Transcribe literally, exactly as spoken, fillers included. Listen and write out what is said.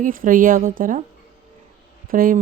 Fry ಆಗೋ ಥರ fry.